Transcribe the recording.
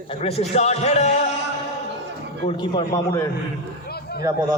Aggressive start, header, goalkeeper মামুনের নিরাপদ।